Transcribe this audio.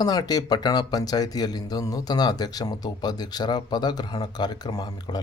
ನಾಟಿ ಪಟ್ಟಣ ಪಂಚಾಯಿತಿಯಲ್ಲಿಂದು ನೂತನ ಅಧ್ಯಕ್ಷ ಮತ್ತು ಉಪಾಧ್ಯಕ್ಷರ ಪದಗ್ರಹಣ ಕಾರ್ಯಕ್ರಮ ಹಮ್ಮಿಕೊಳ್ಳಲಾಗಿತ್ತು.